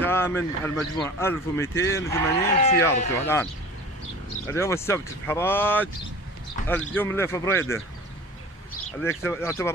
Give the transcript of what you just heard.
ثامن المجموع 1280 سيارته الآن. اليوم السبت في حراج الجملة في بريدة اللي يعتبر.